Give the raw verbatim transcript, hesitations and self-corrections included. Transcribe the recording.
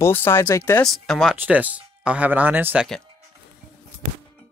both sides like this, and watch this. I'll have it on in a second.